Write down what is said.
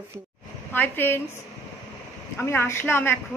Hi friends, আমি আসলাম এখন।